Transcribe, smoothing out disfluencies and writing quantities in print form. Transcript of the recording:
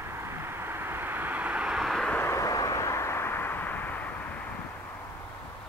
(no speech)